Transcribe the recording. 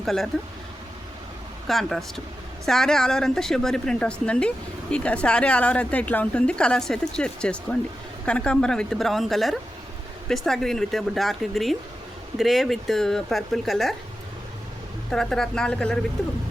Colour contrast. Sari all over అంతా shibori print వస్తుందండి. ఇక శారీ ఆల్ ఓవర్ అయితే ఇట్లా ఉంటుంది. కలర్స్ అయితే చెక్ చేసుకోండి. కనకాంబరం with brown colour, pista green with dark green, grey with purple colour, తర్వాత రత్నాల కలర్ విత్.